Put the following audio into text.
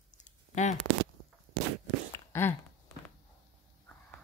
À. À.